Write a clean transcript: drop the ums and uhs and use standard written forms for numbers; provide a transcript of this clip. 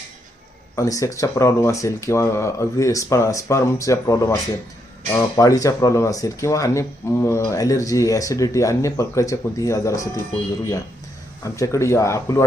आणि सेक्सचा प्रॉब्लेम असेल किंवा स्पर्मचा प्रॉब्लेम असेल, पाळीचा प्रॉब्लेम असेल किंवा अन्य ॲलर्जी, ॲसिडिटी, अन्य प्रकारच्या कोणतीही आजार असेल ते जरूर या आमच्याकडे या. अकोलवाडा.